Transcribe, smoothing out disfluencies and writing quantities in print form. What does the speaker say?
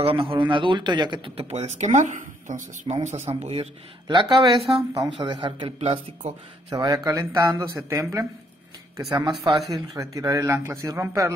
Haga mejor un adulto, ya que tú te puedes quemar. Entonces vamos a zambullir la cabeza, vamos a dejar que el plástico se vaya calentando, se temple, que sea más fácil retirar el ancla sin romperla.